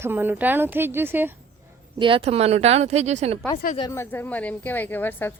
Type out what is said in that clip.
થમાનું ટાણું થઈ ગયું છે, દિયા થમાનું ટાણું થઈ ગયું છે ને પાછા ઝરમર ઝરમર એમ કહેવાય કે વરસાદ.